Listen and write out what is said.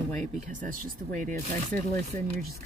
Way, because that's just the way it is. I said, listen, you're just